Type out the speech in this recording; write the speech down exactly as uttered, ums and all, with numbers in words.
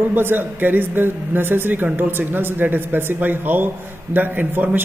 Bus carries the necessary control signals that specify how the information.